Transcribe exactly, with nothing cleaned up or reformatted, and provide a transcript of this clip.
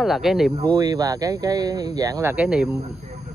Là cái niềm vui và cái cái dạng là cái niềm.